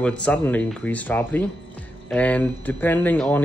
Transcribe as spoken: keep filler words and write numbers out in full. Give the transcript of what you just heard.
Would suddenly increase sharply, and depending on